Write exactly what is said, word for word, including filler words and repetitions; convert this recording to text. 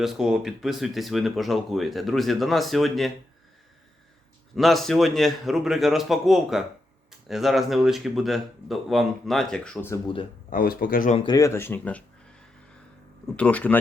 Обов'язково підписуйтесь, ви не пожалкуєте. Друзі, до нас сьогодні. У нас сьогодні рубрика "Розпаковка". Е, Зараз невеличкий буде до- вам натяк, що це буде. А ось покажу вам креветочник наш. Ну, трошки.